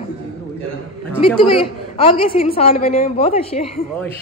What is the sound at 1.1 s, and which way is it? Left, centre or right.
Speech, centre.